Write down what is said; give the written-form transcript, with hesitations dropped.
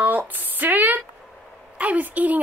Don't see it? I was eating.